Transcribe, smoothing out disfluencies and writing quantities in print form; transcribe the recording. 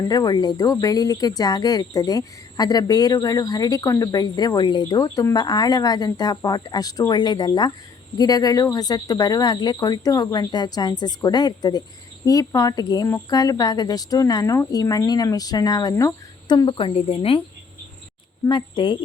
ಒಳ್ಳೆಯದು, ಬೆಳಿಲಿಕ್ಕೆ ಜಾಗ ಇರ್ತದೆ, ಅದರ ಬೇರುಗಳು ಹರಡಿಕೊಂಡು ಬೆಳೆದ್ರೆ ಒಳ್ಳೆಯದು. ತುಂಬ ಆಳವಾದಂತಹ ಪಾಟ್ ಅಷ್ಟು ಒಳ್ಳೆಯದಲ್ಲ, ಗಿಡಗಳು ಹೊಸತ್ತು ಬರುವಾಗಲೇ ಕೊಳ್ತು ಹೋಗುವಂತಹ ಚಾನ್ಸಸ್ ಕೂಡ ಇರ್ತದೆ. ಈ ಪಾಟ್ಗೆ ಮುಕ್ಕಾಲು ಭಾಗದಷ್ಟು ನಾನು ಈ ಮಣ್ಣಿನ ಮಿಶ್ರಣವನ್ನು ತುಂಬಿಕೊಂಡಿದ್ದೇನೆ. ಮತ್ತು.